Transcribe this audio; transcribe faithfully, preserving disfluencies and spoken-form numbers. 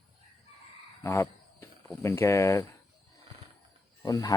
นะครับ ผมเป็นแค่ คนหา